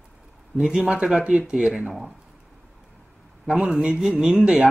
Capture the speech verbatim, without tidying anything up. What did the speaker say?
නිදිමත ගතිය තේරෙනවා. නමුත් නින්ද.